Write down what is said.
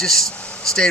Just stayed.